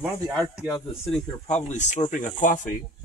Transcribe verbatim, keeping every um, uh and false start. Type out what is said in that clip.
One of the archaeologists sitting here probably slurping a coffee.